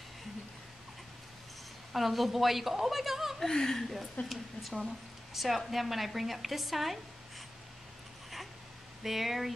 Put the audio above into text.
On a little boy, you go, oh my God. Yeah, that's normal. So then when I bring up this side, very